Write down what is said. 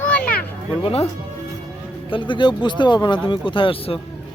বলবো না? তাহলে তো কেউ বুঝতে পারবে না তুমি কোথায় আসছো।